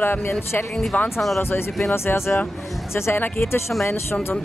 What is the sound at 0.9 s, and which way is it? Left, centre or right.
Speech, left.